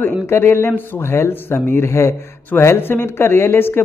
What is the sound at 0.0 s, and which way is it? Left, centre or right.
Speech, left.